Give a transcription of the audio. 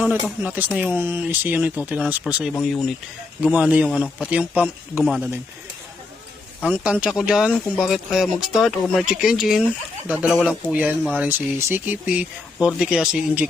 Ano ito, notice na yung ECU nito, tinransfer sa ibang unit. Gumana yung ano, pati yung pump gumana din. Ang tansya ko dyan kung bakit kaya mag-start or may check engine, dadalawa lang po yan, maaaring si CKP or di kaya si injector.